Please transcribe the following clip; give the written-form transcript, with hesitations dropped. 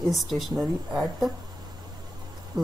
Is stationary at.